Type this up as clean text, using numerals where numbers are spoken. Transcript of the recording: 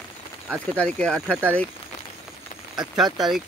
आज के तारीख है 18 तारीख, 18 तारीख।